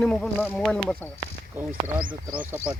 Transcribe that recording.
Mobile number सांगा. कंसराज दत्तराव सपाटे.